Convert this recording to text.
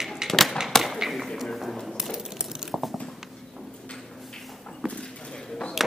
Everybody's getting their threes.